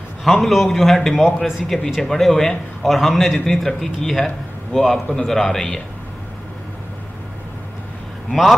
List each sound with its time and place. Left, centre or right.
0.2 s a man's voice: centre
1.2 s a man's voice: centre
2.0 s a man's voice: centre
8.3 s a man's voice: centre